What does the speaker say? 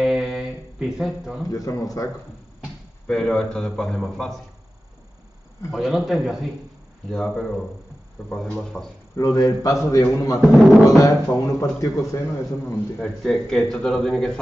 Bisecto, ¿no? Yo eso no lo saco. Pero esto se puede hacer más fácil. Pues yo lo entendí así. Ya, pero se puede hacer más fácil. Lo del paso de 1 más coseno de alfa, 1 partido coseno, eso no lo entiendo. Es que esto te lo tiene que